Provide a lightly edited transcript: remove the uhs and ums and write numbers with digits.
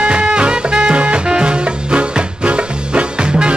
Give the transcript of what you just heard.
(no speech)